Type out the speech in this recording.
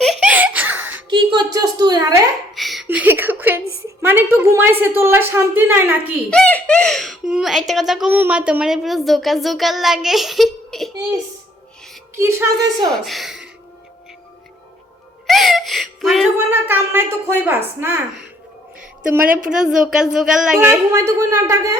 কি করছস তুই? আরে মেকআপ করে দিছি। মানে একটু ঘুমাইছে, তোর লাই শান্তি নাই নাকি? একটা কথা কমু মা, তোমার পুরো জোকার জোকার লাগে। ইস, কি সাজাইছস? মানুষ কয় না কাম নাই তো খইবাস না। তোমার পুরো জোকার জোকার লাগে। তোরা ঘুমাইতে কই না টাকে।